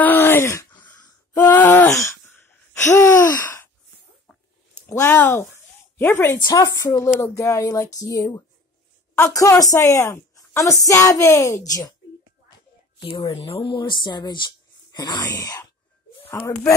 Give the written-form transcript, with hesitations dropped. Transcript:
God. Wow, you're pretty tough for a little guy like you. Of course I am. I'm a savage. You are no more savage than I am. I'm a